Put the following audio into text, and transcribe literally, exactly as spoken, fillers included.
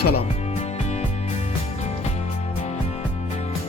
পৌঁছালাম।